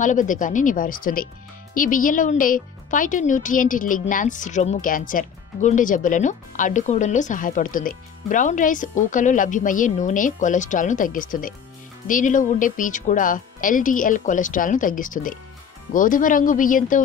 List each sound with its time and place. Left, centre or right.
0.0 s speech: left